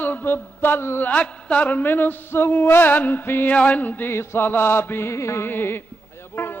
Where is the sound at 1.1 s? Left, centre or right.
Centre.